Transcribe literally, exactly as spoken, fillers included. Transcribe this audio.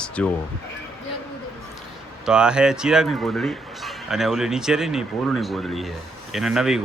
જુઓ, તો આ હે ચિરાગની ગોદડી અને ઓલી નીચે રહી ને ભોલુની ગોદડી છે, એને નવી.